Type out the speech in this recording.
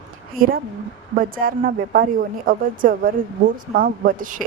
હીરા બજારના વેપારીઓની અવરજવર બુર્સમાં વધશે.